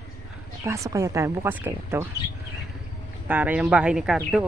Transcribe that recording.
Pasok kaya tayo. Bukas kaya to. Taray ng bahay ni Cardo.